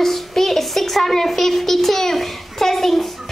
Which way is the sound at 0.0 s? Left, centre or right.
Centre.